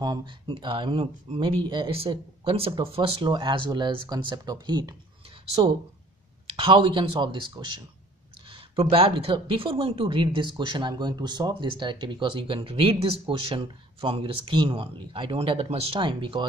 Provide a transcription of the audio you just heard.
Maybe it's a concept of first law as well as concept of heat. So how we can solve this question? Probably before going to read this question, I'm going to solve this directly, because you can read this question from your screen only. I don't have that much time because